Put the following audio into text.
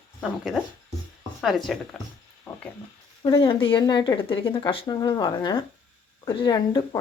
നമുക്കിത് അരച്ചെടുക്കാം. ഓക്കെ, ഇവിടെ ഞാൻ തീയലിനായിട്ട് എടുത്തിരിക്കുന്ന കഷ്ണങ്ങളെന്ന് പറഞ്ഞാൽ ഒരു 2.